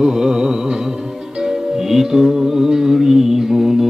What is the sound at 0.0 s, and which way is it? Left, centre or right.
Music, centre.